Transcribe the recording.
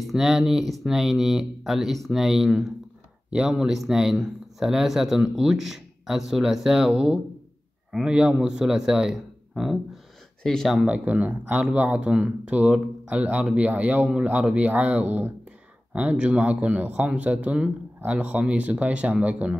Isnani, isnayni, al isnayn, yawmul isnayn. Salasatun uch, as-sulasau, yawmul sulasai, seshanba kuni. Arbaatun to'rt, al arbi'a, yawmul arbi'au, juma kuni. Xomsatun al xomisu, payshanba kuni.